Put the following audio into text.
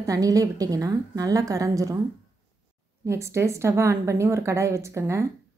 தண்ணியிலே விட்டிங்கன்னா நல்லா கரைஞ்சிரும். நெக்ஸ்ட்டு ஸ்டவ்வை ஆன் பண்ணி ஒரு கடாய் வச்சுக்கோங்க.